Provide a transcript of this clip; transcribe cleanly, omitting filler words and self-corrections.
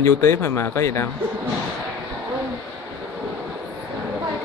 Vô tiếp thôi mà có gì đâu.